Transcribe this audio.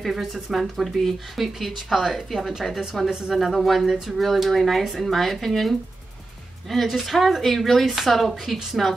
Favorites this month would be Sweet Peach Palette. If you haven't tried this one, this is another one that's really, really nice in my opinion. And it just has a really subtle peach smell.